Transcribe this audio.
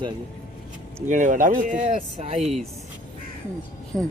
গেড়ে বাটা আমি সাইজ।